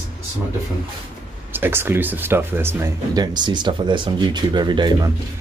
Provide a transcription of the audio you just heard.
Something different. It's exclusive stuff, this, mate. You don't see stuff like this on YouTube every day, man.